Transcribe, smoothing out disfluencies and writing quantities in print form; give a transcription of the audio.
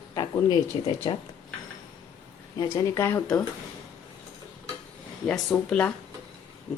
टाकून घ्यायचे त्याच्यात. याच्याने काय होतं, या सूपला.